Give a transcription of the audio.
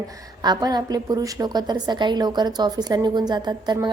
आपण आपले पुरुष लोक तर सकाळी लवकरच ऑफिसला निघून जातात, तर मग.